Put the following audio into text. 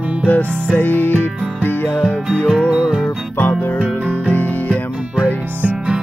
the safety of your fatherly embrace.